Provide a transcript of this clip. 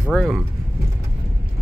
Room.